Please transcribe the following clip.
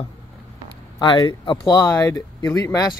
I applied Elite Master.